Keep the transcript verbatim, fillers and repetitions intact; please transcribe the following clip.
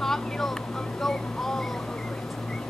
Top, it'll um, go all over it.